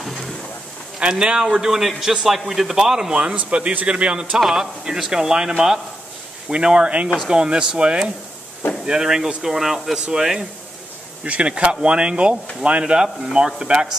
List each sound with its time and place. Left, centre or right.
0.0 s a sound: centre
0.9 s a man's voice: centre
4.4 s a man's voice: centre
6.5 s a man's voice: centre
11.2 s a man's voice: right